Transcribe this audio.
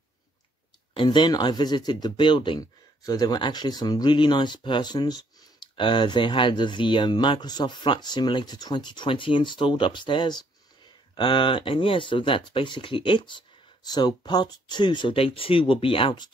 And then I visited the building. So there were actually some really nice persons. They had the Microsoft Flight Simulator 2020 installed upstairs. And yeah, so that's basically it. So part 2, so day 2 will be out.